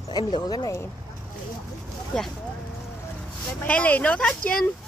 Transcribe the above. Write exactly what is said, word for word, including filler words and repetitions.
Em lựa cái này. Dạ. Hailey, no touching.